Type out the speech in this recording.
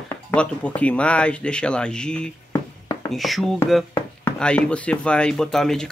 Bota um pouquinho mais, deixa ela agir, enxuga. Aí você vai botar a medicação.